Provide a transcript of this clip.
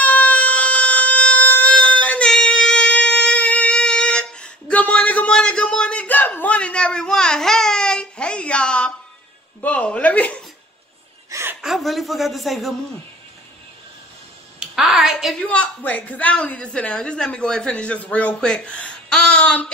Good morning, good morning, good morning, good morning, everyone. Hey, hey, y'all. Bo, let me, I really forgot to say good morning. All right, if you want, wait, because I don't need to sit down. Just let me go ahead and finish this real quick.